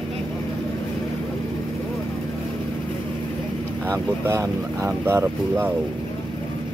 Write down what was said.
Angkutan antar pulau.